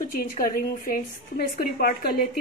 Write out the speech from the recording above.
तो चेंज कर रही हूँ फ्रेंड्स, तो मैं इसको रिपोर्ट कर लेती हूँ।